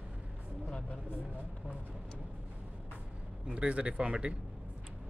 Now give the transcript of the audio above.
थोड़ा दर्द रहेगा थोड़ा सा। Increase the deformity.